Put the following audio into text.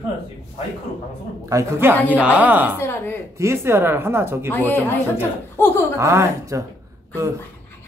바이크로 방송을 못. 아니 그게 아니라 아예 DSLR을. DSLR 하나 저기 뭐 좀 저기. 아예 협찬. 그거. 아 진짜 그.